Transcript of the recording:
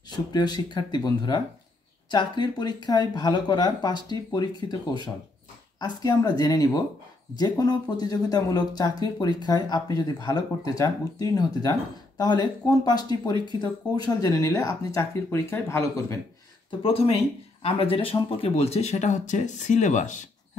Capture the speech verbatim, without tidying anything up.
সুপ্রিয় শিক্ষার্থী বন্ধুরা, চাকরির পরীক্ষায় ভালো করার পাঁচটি পরীক্ষিত কৌশল আজকে আমরা জেনে নিব। যে কোনো প্রতিযোগিতামূলক চাকরির পরীক্ষায় আপনি যদি ভালো করতে চান, উত্তীর্ণ হতে চান, তাহলে কোন পাঁচটি পরীক্ষিত কৌশল জেনে নিলে আপনি চাকরির পরীক্ষায় ভালো করবেন। তো প্রথমেই আমরা যেটা সম্পর্কে বলছি সেটা হচ্ছে সিলেবাস।